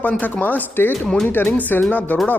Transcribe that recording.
પંથકમાં state monitoring સેલના દરોડા.